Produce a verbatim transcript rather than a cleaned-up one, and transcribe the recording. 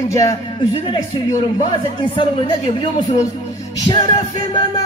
Üzülerek söylüyorum, bazen insanoğlu ne diyor biliyor musunuz? Şerefime.